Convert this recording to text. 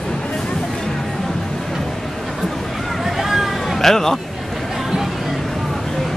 Bello, no?